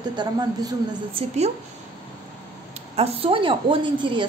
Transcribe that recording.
Этот аромат безумно зацепил. А Соня, он интересный.